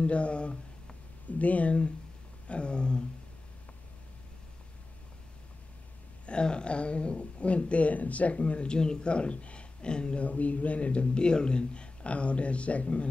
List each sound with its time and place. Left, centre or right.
0.0 s a man's voice: left
6.2 s a man's voice: left
8.6 s speech: left
10.2 s a man's voice: left